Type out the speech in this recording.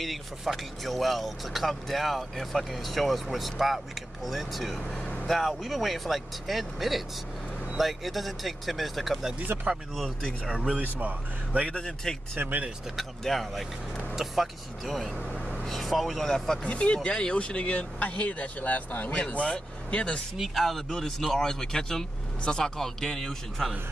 Waiting for fucking Joel to come down and fucking show us what spot we can pull into. Now, we've been waiting for like 10 minutes. Like, it doesn't take 10 minutes to come down. These apartment little things are really small. Like, it doesn't take 10 minutes to come down. Like, what the fuck is he doing? He's always on that fucking He be a Danny Ocean again? I hated that shit last time. Wait, what? He had to sneak out of the building so no artists would catch him. So that's why I call him Danny Ocean, trying to.